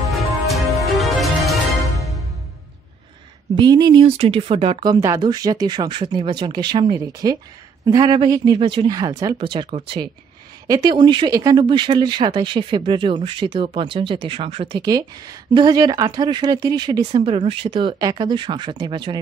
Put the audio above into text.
bnews24.com দ্বাদশ জাতীয় সংসদ নির্বাচনকে সামনে রেখে ধারাবাহিক নির্বাচনী হালচাল প্রচার করছে। এতে 1991 সালের 27শে ফেব্রুয়ারি অনুষ্ঠিত পঞ্চম জাতীয় সংসদ থেকে 2018 সালের 30শে ডিসেম্বর অনুষ্ঠিত একাদশ সংসদ নির্বাচনের।